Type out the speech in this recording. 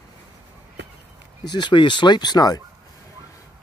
Is this where you sleep, Snow?